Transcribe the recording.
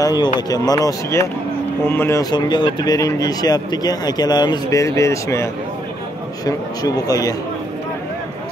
Yo'q ekan. Manosiga 10 million so'mga o'tib bering deyishyapti ekan, akalarimiz berib berishmayapti. Shu buqaga.